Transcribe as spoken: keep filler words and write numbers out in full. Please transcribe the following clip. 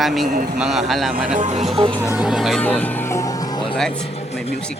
Maraming mga halaman at puno-puno na buhay doon. Alright, may music.